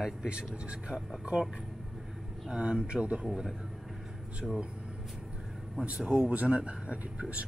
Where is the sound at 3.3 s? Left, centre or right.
Centre.